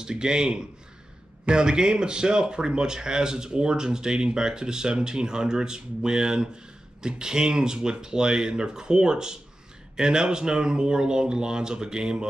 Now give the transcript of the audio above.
The game. Now, the game itself pretty much has its origins dating back to the 1700s when the kings would play in their courts, and that was known more along the lines of a game.